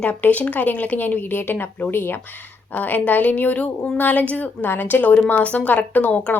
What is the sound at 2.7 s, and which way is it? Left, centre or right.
A woman's voice, left.